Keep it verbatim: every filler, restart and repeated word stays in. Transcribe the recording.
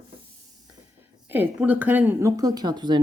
Evet, burada kare noktalı kağıt üzerinde.